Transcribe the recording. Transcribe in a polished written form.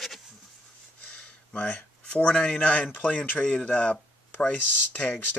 My $4.99 play and trade price tag.